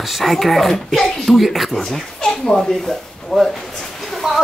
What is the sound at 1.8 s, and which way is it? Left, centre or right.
Speech, centre.